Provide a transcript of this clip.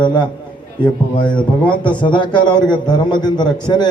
ಈ ಭಗವಂತ ಸದಾಕಾಲ ಅವರಿಗೆ ಧರ್ಮದಿಂದ ರಕ್ಷಣೆ.